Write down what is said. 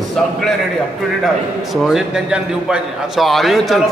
सगळे ready, up to date आहा. तेंच्यान दिवपाचें. So are you